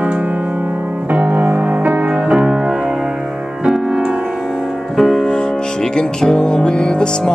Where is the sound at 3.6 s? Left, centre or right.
Centre.